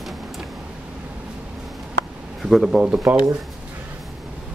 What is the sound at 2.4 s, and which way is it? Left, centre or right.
Speech, centre.